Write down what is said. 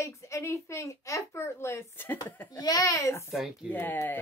Makes anything effortless. Yes. Thank you. Yay.